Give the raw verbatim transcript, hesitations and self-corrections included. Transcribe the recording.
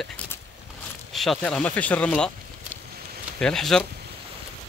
الشاطئ راه ما فيهش الرملة، فيه الحجر.